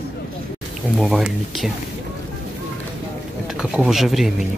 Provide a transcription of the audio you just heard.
Умывальники. Это какого же времени?